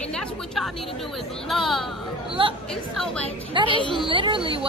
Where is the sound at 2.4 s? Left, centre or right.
Centre.